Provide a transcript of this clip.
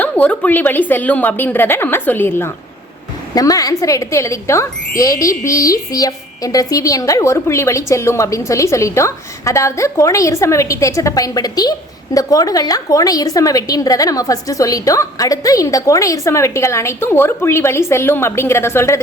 ஒரு புள்ளி வழி செல்லும் அப்படின்றத நம்ம சொல்லிடலாம். நம்ம ஆன்சரை எடுத்து எழுதிக்கிட்டோம். ADBECF என்ற சிவிஎன்கள் ஒரு புள்ளி வழி செல்லும் அப்படின்னு சொல்லிட்டோம். அதாவது கோண இருசம வெட்டி தேற்றத்தை பயன்படுத்தி இந்த கோடுகள்லாம் கோண இருசம வெட்டின்றதை நம்ம ஃபர்ஸ்ட் சொல்லிட்டோம். அடுத்து இந்த கோண இருசம வெட்டிகள் அனைத்தும் ஒரு புள்ளி வழி செல்லும் அப்படிங்கிறத சொல்றது.